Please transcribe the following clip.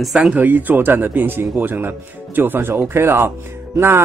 三合一作战的变形过程呢，就算是 OK 了啊。那。